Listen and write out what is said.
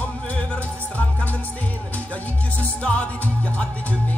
Kom över till strandkanten sten. Jag gick ju så stadigt, jag hade ju ben.